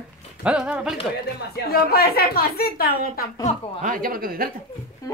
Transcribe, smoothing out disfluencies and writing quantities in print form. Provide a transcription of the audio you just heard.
Ah, no, no, palito. No puede ser masita, tampoco. Ah, ya porque derecha.